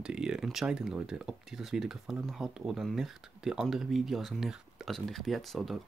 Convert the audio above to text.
Ihr entscheiden, Leute, ob dir das Video gefallen hat oder nicht. Die andere Video, also nicht jetzt oder.